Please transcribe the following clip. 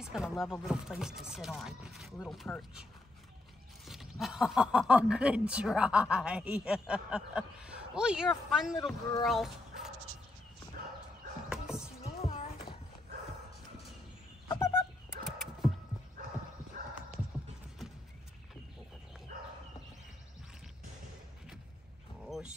She's going to love a little place to sit on, a little perch. Oh, good try. Well, you're a fun little girl. Yes, you are. Up, up, up. Oh,